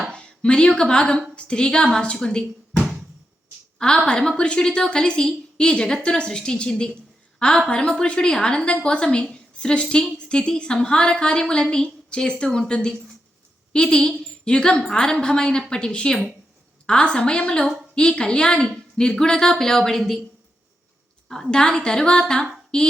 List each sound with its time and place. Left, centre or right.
0.1 s a sound: centre
0.8 s a woman's voice: centre
3.8 s a woman's voice: centre
21.2 s a woman's voice: centre